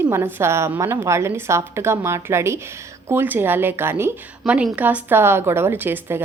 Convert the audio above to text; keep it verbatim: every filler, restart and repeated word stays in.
మనం స- మనం వాళ్ళని సాఫ్ట్గా మాట్లాడి కూల్ చేయాలే కానీ మనం ఇంకాస్త గొడవలు చేస్తే.